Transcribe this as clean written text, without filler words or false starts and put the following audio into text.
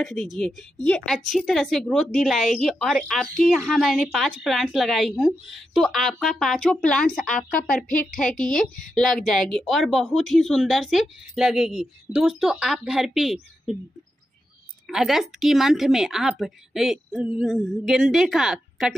रख दीजिए, ये अच्छी तरह से ग्रोथ दिलाएगी। और आपके यहाँ मैंने 5 प्लांट्स लगाई हूँ तो आपका पांचों प्लांट्स आपका परफेक्ट है कि ये लग जाएगी और बहुत ही सुंदर से लगेगी। दोस्तों आप घर पे अगस्त की मंथ में आप गेंदे का कटिंग।